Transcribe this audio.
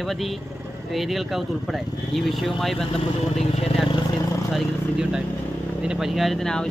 നിരവധി വേദികൾക്കകത്തുൾപ്പെടെ ഈ വിഷയവുമായി ബന്ധപ്പെട്ടുകൊണ്ട് ഈ വിഷയത്തെ അഡ്രസ്സ് ചെയ്ത് സംസാരിക്കുന്ന സ്ഥിതി ഉണ്ടായിട്ടുണ്ട്. ഇതിന്റെ പരിഹാരത്തിന്.